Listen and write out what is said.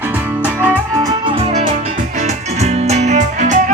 (no speech)